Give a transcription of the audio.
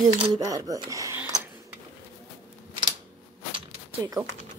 It is really bad, but there you go.